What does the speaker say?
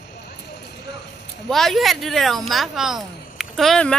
Why you had to do that on my phone? Cause my